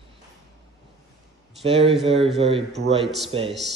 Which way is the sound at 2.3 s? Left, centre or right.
Right.